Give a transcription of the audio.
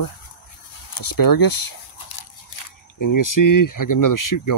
Asparagus. And you can see I got another shoot going.